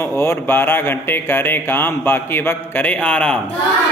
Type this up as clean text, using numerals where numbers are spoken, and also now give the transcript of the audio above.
और 12 घंटे करें काम, बाकी वक्त करें आराम।